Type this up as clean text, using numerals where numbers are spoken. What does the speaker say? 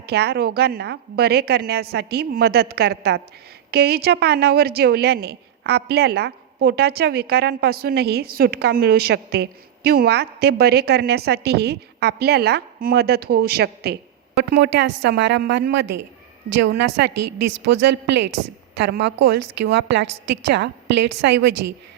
रोगांना बरे करण्यासाठी मदत करतात. केळीच्या पानावर जेवल्याने आपल्याला पोटाच्या विकारांपासूनही सुटका मिळू शकते किंवा ते बरे करण्यासाठीही आपल्याला मदत होऊ शकते. मोठमोठ्या समारंभांमध्ये जेवणासाठी डिस्पोजल प्लेट्स, थर्माकोल्स किंवा प्लास्टिकच्या प्लेट्सऐवजी.